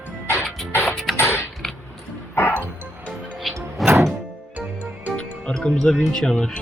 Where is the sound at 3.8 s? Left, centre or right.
Centre.